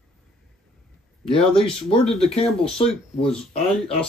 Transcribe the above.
Yeah, these, where did the Campbell soup was, I